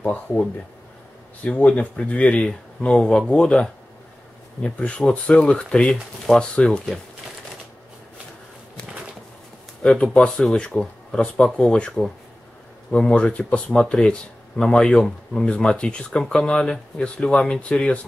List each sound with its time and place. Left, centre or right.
0.0 s speech: left
9.8 s speech: centre